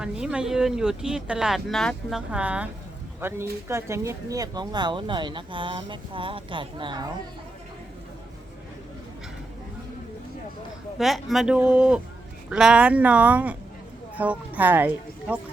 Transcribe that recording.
วันนี้มายืนอยู่ที่ตลาดนัดนะคะ วันนี้ก็จะเงียบๆเหงาๆหน่อยนะคะ แม่ค้าอากาศหนาว แวะมาดู ร้านน้อง เขาถ่ายเขา